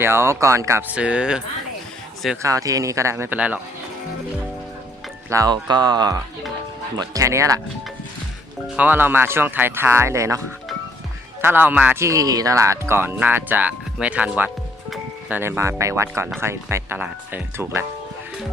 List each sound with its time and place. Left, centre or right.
0.0 s speech: centre
5.3 s speech: centre
8.6 s speech: centre